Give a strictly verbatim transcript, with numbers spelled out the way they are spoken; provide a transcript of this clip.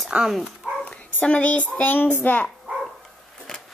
Um, some of these things that.